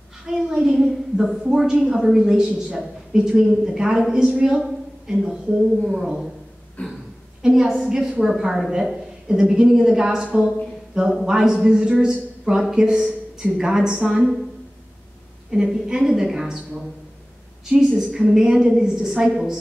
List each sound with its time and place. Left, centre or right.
0.3 s a woman's voice: centre
6.8 s speech: left
7.4 s a woman's voice: centre
15.5 s a woman's voice: centre
17.9 s a woman's voice: centre